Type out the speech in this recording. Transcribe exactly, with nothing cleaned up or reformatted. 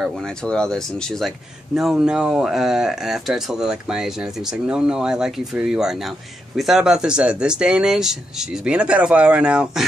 When I told her all this, and she's like, no, no, uh, after I told her like my age and everything, she's like, no, no, I like you for who you are. Now, we thought about this at this day and age, she's being a pedophile right now.